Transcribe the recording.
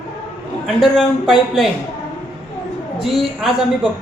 Underground pipeline जी आज आम्ही बघतो.